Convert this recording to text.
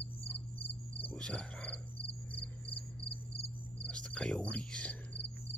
What was that? That's the coyotes.